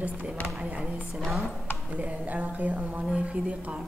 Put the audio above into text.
مدرسة الإمام علي عليه السلام العراقية الألمانية في ذي قار.